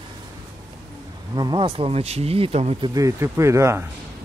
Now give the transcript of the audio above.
На масло, на чаи там и т.д. и т.п., да.